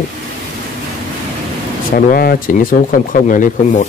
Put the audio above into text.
Sau đó chỉnh cái số 00 này lên 01.